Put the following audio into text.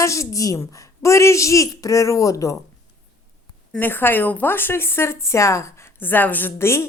Наш дім, бережіть природу. Нехай у ваших серцях завжди.